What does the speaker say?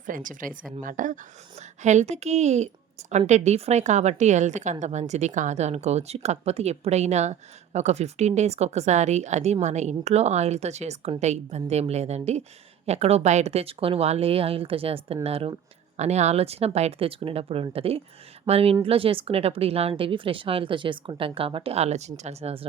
French fries అనమాట. హెల్త్కి అంటే డీప్ ఫ్రై కాబట్టి హెల్త్కి అంత మంచిది కాదు అనుకోవచ్చు. కాకపోతే ఎప్పుడైనా ఒక 15 డేస్కి ఒకసారి అది మన ఇంట్లో ఆయిల్తో చేసుకుంటే ఇబ్బందేం లేదండి. ఎక్కడో బయట తెచ్చుకొని వాళ్ళు ఏ ఆయిల్తో చేస్తున్నారు అనే ఆలోచన బయట తెచ్చుకునేటప్పుడు ఉంటది. మనం ఇంట్లో చేసుకునేటప్పుడు ఇలాంటివి ఫ్రెష్ ఆయిల్తో చేసుకుంటాం కాబట్టి ఆలోచించాల్సిన అవసరం.